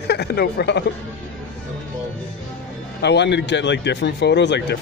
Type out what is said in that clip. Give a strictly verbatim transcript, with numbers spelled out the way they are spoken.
No problem. I wanted to get like different photos, like different.